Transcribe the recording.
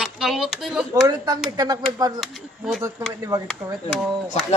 Kalwat nila. Ulit kami kanak may putot ko ni bakit ko no.